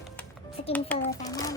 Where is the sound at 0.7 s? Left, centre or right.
Centre.